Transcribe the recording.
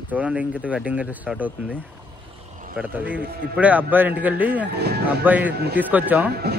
చూడండి, ఇంకైతే వెడ్డింగ్ అయితే స్టార్ట్ అవుతుంది. పెడతాది. ఇప్పుడే అబ్బాయి ఇంటికి వెళ్ళి అబ్బాయి తీసుకొచ్చాం.